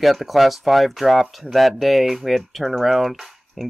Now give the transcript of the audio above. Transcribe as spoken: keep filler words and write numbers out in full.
Got the class five dropped that day. We had to turn around and